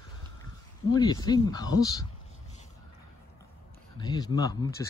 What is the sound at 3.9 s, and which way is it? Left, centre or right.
Speech, centre.